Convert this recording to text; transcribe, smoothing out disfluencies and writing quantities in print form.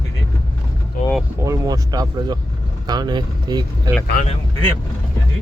તો ઓલમોસ્ટ આપણે જો ઘાણેથી, એટલે ઘાણે હું ઘરે.